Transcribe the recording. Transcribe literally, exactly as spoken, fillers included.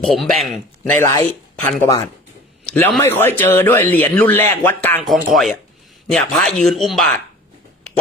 ผมแบ่งในไลฟ์พันกว่าบาท แล้วไม่ค่อยเจอด้วยเหรียญรุ่นแรกวัดกลางคลองคอยอ่ะเนี่ยพระยืนอุ้มบาท